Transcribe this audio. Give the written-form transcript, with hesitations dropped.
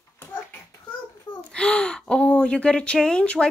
Look, poo poo. Oh, you got to change? Wipe.